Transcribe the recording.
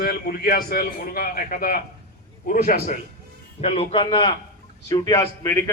मुलगी असेल, मुलगा, एखादा पुरुष असेल, या लोकांना शेवटी आज मेडिकल.